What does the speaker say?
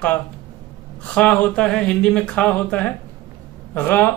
का। खा होता है, हिंदी में खा होता है, गा।